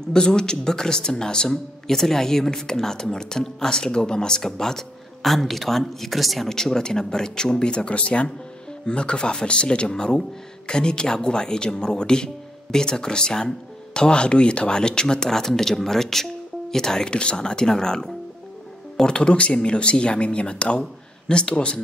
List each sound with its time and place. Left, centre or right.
0.0 s speech: centre
6.5 s speech: centre